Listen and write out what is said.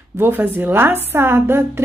Vou fazer laçada,